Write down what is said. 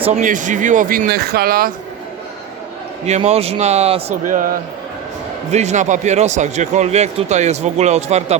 Co mnie zdziwiło w innych halach, nie można sobie wyjść na papierosa gdziekolwiek. Tutaj jest w ogóle otwarta.